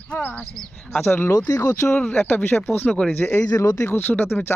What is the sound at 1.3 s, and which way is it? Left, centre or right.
Speech, left.